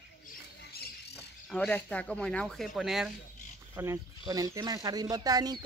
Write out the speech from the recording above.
Ahora está como en auge poner con el tema del jardín botánico.